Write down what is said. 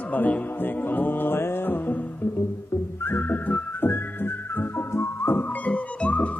Valiente como un león.